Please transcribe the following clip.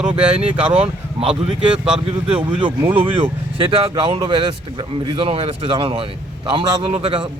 বেআইনি, কারণ মাধুরীকে তার বিরুদ্ধে অভিযোগ, মূল অভিযোগ, সেটা ground of arrest, reason of অ্যারেস্টে জানানো হয়নি। তো আমরা আদালতের কাছে